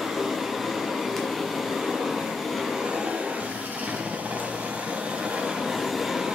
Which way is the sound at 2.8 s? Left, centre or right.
Centre.